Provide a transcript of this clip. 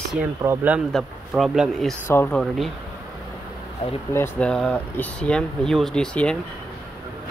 ECM problem, the problem is solved already. I replaced the ECM, used ECM.